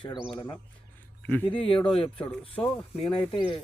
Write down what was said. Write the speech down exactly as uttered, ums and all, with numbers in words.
చేయడం వలన. ఇది ఏడో ఎపిసోడ్. సో నేనైతే.